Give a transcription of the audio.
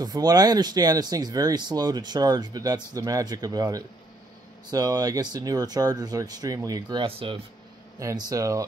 So from what I understand, this thing's very slow to charge, but that's the magic about it. So I guess the newer chargers are extremely aggressive, and so